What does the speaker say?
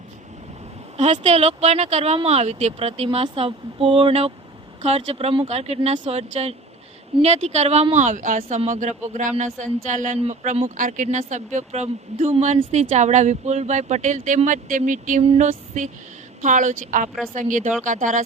હસ્તે લોકાર્પણ કરવામાં આવ્યું. તે પ્રતિમા સંપૂર્ણ ખર્ચ પ્રમુખ આર્કેડના સૌજન્યથી કરવામાં આવ્યો. આ સમગ્ર પ્રોગ્રામના સંચાલન પ્રમુખ આર્કેડના સભ્ય પ્રદ્યુમનસિંહ ચાવડા, વિપુલભાઈ પટેલ તેમજ તેમની ટીમનો ફાળો છે. આ પ્રસંગે ધોળકા ધારા.